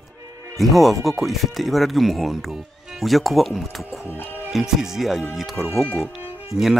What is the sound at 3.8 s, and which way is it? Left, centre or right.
Music, left.